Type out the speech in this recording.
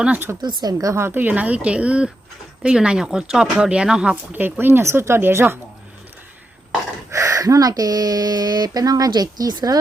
Nó cho tôi xem cái họ tôi giờ này cái ư tôi giờ này nhỏ có cho phao điện nó học cái cũng nhà số cho điện rồi nó là cái bên nó cái gì kia.